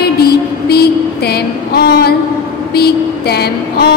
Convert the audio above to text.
Ready, pick them all, pick them all.